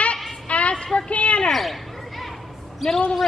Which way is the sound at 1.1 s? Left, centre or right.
Left.